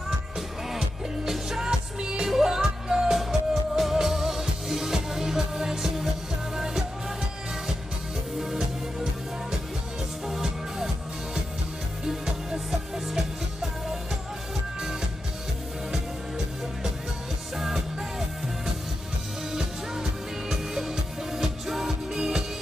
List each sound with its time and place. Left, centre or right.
0.7 s music: centre
8.4 s music: centre
10.2 s music: centre
17.6 s music: centre
19.5 s music: centre